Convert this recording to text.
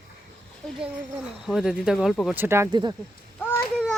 ওই তো দিদা গল্প করছে, ডাক দিদাকে। ও দিদা।